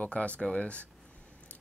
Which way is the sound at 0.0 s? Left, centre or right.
Left.